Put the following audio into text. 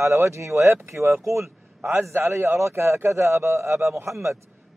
على وجهه ويبكي ويقول: عز علي أراك هكذا أبا محمد.